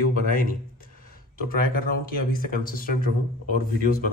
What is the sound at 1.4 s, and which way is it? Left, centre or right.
A man's voice, left.